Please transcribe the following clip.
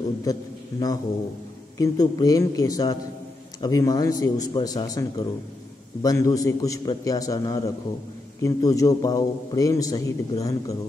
उद्धत न हो, किंतु प्रेम के साथ अभिमान से उस पर शासन करो। बंधु से कुछ प्रत्याशा न रखो, किंतु जो पाओ प्रेम सहित ग्रहण करो।